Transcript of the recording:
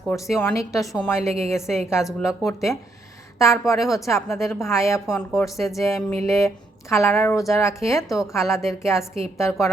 করছি, অনেকটা সময় লেগে গেছে এই কাজগুলো করতে। তারপরে হচ্ছে আপনাদের ভাইয়া ফোন করছে যে মিলে খালারা রোজা রাখে, তো খালাদেরকে আজকে ইফতার করা।